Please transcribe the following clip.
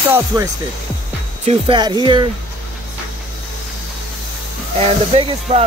It's all twisted. Too fat here. And the biggest problem